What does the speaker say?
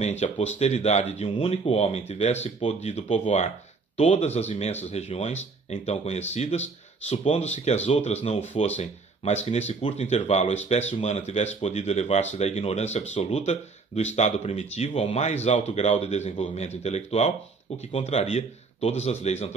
A posteridade de um único homem tivesse podido povoar todas as imensas regiões então conhecidas, supondo-se que as outras não o fossem, mas que nesse curto intervalo a espécie humana tivesse podido elevar-se da ignorância absoluta do estado primitivo ao mais alto grau de desenvolvimento intelectual, o que contraria todas as leis.